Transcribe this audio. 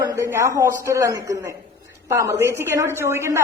ഉണ്ട്. ഞാൻ ഹോസ്റ്റലിലാണ് നിൽക്കുന്നത്. അപ്പൊ അമൃതേച്ചിക്ക് എന്നോട് ചോദിക്കേണ്ട.